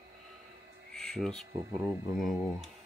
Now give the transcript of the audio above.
Сейчас попробуем его.